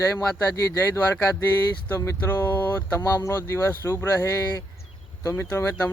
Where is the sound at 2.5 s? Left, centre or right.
Left.